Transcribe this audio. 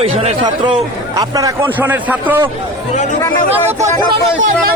সনের ছাত্র। আপনারা কোন সনের ছাত্র?